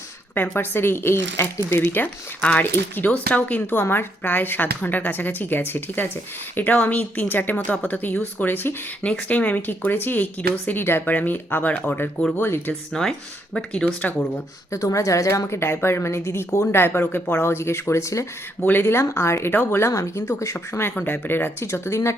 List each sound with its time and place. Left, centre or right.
0.5 s speech: left
12.9 s speech: centre
14.7 s a woman's voice: left
18.6 s a woman's voice: left